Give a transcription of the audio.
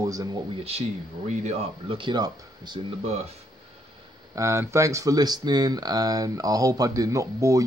And what we achieve. Read it up, look it up. It's in the birth. And thanks for listening, and I hope I did not bore